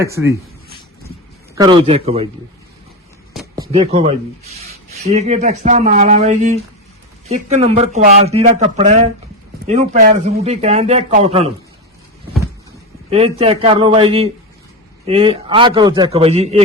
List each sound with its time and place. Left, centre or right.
0.0 s a man's voice: centre
1.5 s a man's voice: centre
3.3 s a man's voice: centre
13.1 s a man's voice: centre